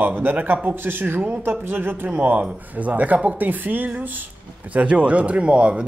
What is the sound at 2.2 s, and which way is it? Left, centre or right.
Speech, right.